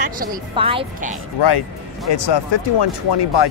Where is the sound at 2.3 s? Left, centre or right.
Left.